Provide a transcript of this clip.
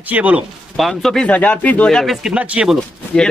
चाहिए बोलो, 500 piece, 1000 piece, 2000 piece, कितना चाहिए बोलो। ये।